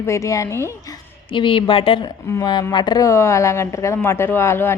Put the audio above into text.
బిర్యానీ. ఇవి బటర్ మటర్ అలాగంటారు కదా, మటరు ఆలు.